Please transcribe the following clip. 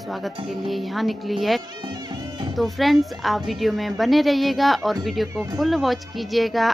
स्वागत के लिए यहाँ निकली है। तो फ्रेंड्स, आप वीडियो में बने रहिएगा और वीडियो को फुल वॉच कीजिएगा।